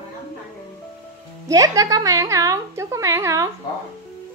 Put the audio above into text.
Dép đó có mang không? Chú có mang không? Có.